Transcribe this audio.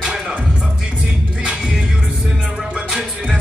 Winner of DTP, and you the center of attention.